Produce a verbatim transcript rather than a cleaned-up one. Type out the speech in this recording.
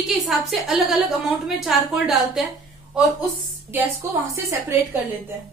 के हिसाब से अलग अलग अमाउंट में चारकोल डालते हैं और उस गैस को वहां से सेपरेट कर लेते हैं।